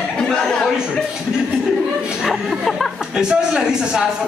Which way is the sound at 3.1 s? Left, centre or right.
Centre.